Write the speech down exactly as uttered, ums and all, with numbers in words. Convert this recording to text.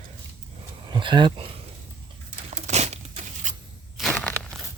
นะครับ